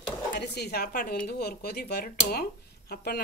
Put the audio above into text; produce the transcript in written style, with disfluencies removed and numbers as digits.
அரிசி சாப்பாடு வந்து ஒரு கொதி வரட்டும். அப்போ.